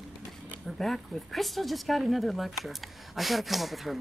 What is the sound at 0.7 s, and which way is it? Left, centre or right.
Speech, centre.